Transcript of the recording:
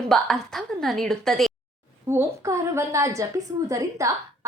ಎಂಬ ಅರ್ಥವನ್ನ ನೀಡುತ್ತದೆ. ಓಂಕಾರವನ್ನ ಜಪಿಸುವುದರಿಂದ.